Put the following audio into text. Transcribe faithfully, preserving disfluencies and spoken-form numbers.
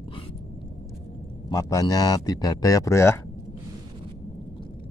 Matanya tidak ada ya bro ya.